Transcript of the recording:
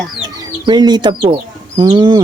Merlita po.